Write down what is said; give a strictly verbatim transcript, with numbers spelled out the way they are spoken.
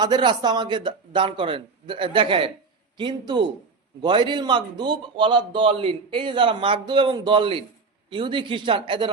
তাদের রাস্তা আমাকে দান করেন, দেখায়। কিন্তু গয়রিল মাগদুব ওয়ালা দল্লিন, এই যে যারা মাগদুব এবং দল্লিন, ইহুদি খ্রিস্টান, এদের।